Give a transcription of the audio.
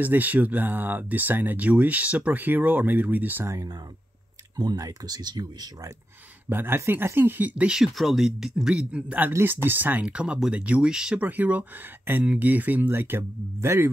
They should design a Jewish superhero, or maybe redesign Moon Knight, because he's Jewish, right? But I think they should probably at least design, come up with a Jewish superhero and give him like a very,